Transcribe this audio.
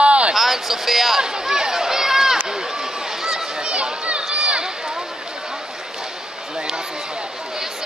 Hand, Sophia. No, you're not.